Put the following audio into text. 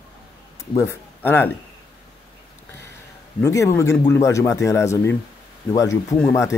Brèf, ann ale. Nou gen premye grenn boul nou pral jwe maten an la zanmi m. Nou pral jwe pou mwen maten.